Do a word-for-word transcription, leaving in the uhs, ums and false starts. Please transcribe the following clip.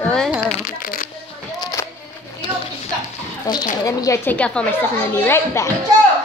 Okay, let me go take off all my stuff and I'll be right back.